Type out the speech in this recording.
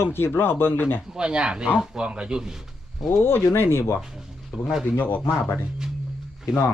ชมคลิปรอเบิ่งอยู่เนี่ย บ่ยากเลย เอ้า กวางก็อยู่นี่ โอ้อยู่ในนี่บ่เบิ่งน่าสิยกออกมาบัดนี้ พี่น้อง